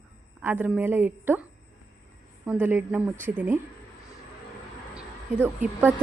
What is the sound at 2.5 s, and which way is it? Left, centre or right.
Speech, centre.